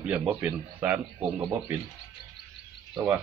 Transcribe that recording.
เลี้ยงบ่เป็น สานกงก็บ่เป็น แต่ว่า